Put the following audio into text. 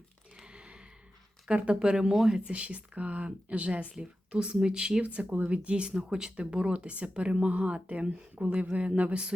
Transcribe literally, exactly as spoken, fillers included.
Карта перемоги — це шістка жезлів. Туз мечів — це коли ви дійсно хочете боротися, перемагати, коли ви на висоті.